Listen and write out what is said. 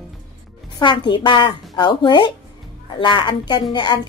Phan Thị Ba ở Huế, là anh.